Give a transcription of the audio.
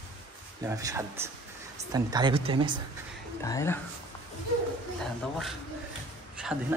لا مفيش حد. استني، تعالى يا بنت يا ماسة، تعالى تعالى ندور. مفيش حد هنا.